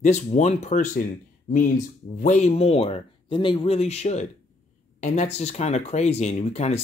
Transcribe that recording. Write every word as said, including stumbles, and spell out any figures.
This one person means way more than they really should. And that's just kinda crazy. And we kinda